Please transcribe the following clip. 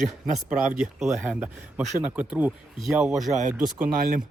Насправді легенда. Машина, котру я вважаю доскональним.